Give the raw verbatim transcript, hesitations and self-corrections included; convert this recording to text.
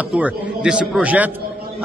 Desse projeto.